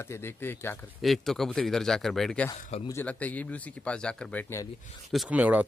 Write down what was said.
देखते हैं क्या करते। एक तो कबूतर इधर जाकर बैठ गया और मुझे लगता है ये भी उसी के पास जाकर बैठने वाली है, तो इसको मैं उड़ा।